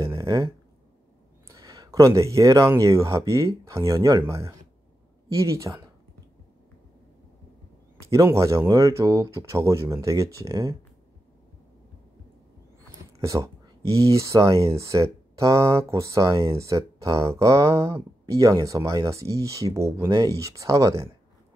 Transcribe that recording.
되네. 그런데 얘랑 얘의 합이 당연히 얼마야? 1이잖아. 이런 과정을 쭉쭉 적어주면 되겠지. 그래서 2 사인 세타 코사인 세타가 이항에서 마이너스 25분의 24가 되네.